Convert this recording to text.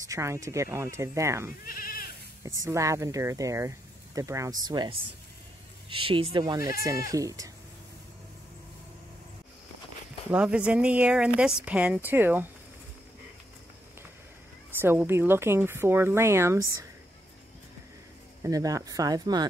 Trying to get onto them. It's Lavender there, the brown Swiss. She's the one that's in heat. Love is in the air in this pen too. So we'll be looking for lambs in about 5 months.